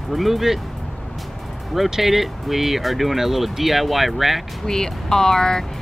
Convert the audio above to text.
Remove it, rotate it. We are doing a little DIY rack. We are